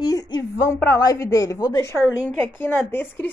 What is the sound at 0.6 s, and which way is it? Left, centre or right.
Speech, left.